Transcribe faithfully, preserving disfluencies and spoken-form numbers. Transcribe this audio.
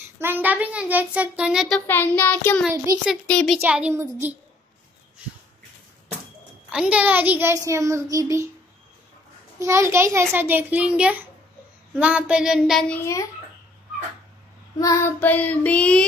मैं अंडा भी नहीं देख सकता ना, तो फैन में आके मर भी सकती है बेचारी मुर्गी। अंदर आ रही गाइस ये मुर्गी भी। फिलहाल गाइस ऐसा देख लेंगे, वहाँ पर अंडा नहीं है, वहाँ पर भी।